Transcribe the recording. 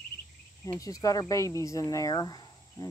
And she's got her babies in there. And